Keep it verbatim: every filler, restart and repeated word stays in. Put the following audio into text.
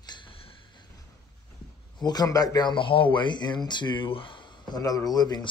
We'll come back down the hallway into another living